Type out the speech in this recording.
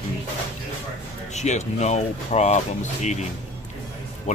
She has no problems eating.